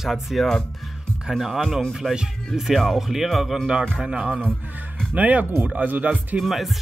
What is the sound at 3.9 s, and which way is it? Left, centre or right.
Speech, centre.